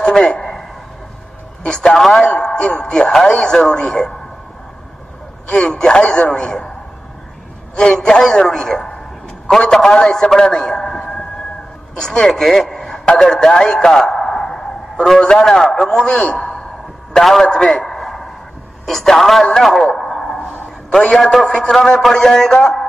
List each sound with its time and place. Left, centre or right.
0.3 s a sound: centre
1.7 s a man's voice: centre
2.2 s a man's voice: centre
3.3 s a man's voice: left
5.5 s a man's voice: centre
7.7 s a man's voice: centre
16.3 s a sound: centre
17.1 s a man's voice: centre
17.5 s a sound: centre
18.9 s a man's voice: centre
19.4 s a sound: centre
20.9 s a man's voice: centre